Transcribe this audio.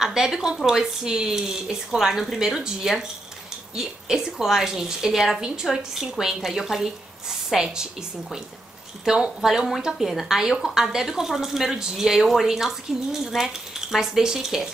A Deb comprou esse colar no primeiro dia. E esse colar, gente, ele era R$ 28,50 e eu paguei R$ 7,50. Então, valeu muito a pena. Aí a Deb comprou no primeiro dia, eu olhei, nossa, que lindo, né? Mas deixei quieto.